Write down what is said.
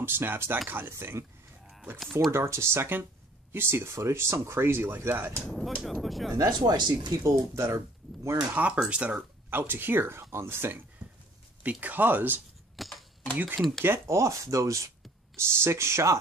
Snaps, that kind of thing. Like 4 darts a second. You see the footage, something crazy like that. Push up, push up. And that's why I see people that are wearing hoppers that are out to here on the thing. Because you can get off those 6 shots.